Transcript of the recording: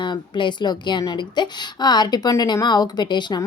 ప్లేస్లోకి అని అడిగితే ఆ అరటిపండునేమో ఆవుకి పెట్టేసినాము.